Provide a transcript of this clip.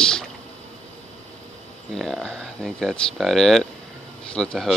Yeah, I think that's about it. Just let the hose.